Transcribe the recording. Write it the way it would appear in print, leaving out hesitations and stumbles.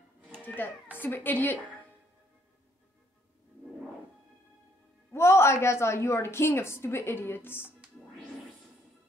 Take that, stupid idiot. Well, I guess you are the king of stupid idiots.